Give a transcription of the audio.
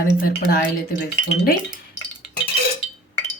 దానికి సరిపడా ఆయిల్ అయితే వేసుకోండి.